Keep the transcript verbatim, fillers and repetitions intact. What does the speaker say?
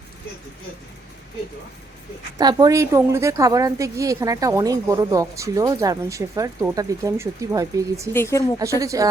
তারপরে এই টংলুদের খাবার আনতে গিয়ে এখানে একটা অনেক বড় ডগ ছিল, জার্মান শেফার্ড। তো ওটা দেখে আমি সত্যি ভয় পেয়ে গেছি। দেখে আসলে।